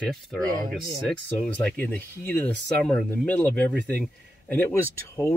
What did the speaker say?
5th or August 6th. So it was like in the heat of the summer, in the middle of everything. And it was totally